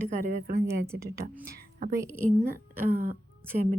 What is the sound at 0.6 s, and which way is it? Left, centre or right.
Speech, centre.